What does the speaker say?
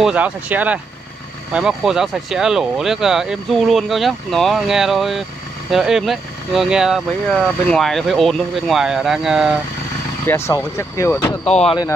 Khô ráo sạch sẽ này, máy móc khô ráo sạch sẽ, lổ liếc là êm du luôn các nhá. Nó nghe thôi êm đấy, nghe mấy bên ngoài hơi ồn thôi, bên ngoài là đang ve sầu với chiếc kêu rất là to nên là.